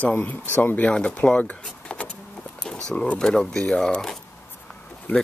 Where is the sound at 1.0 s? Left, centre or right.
Centre.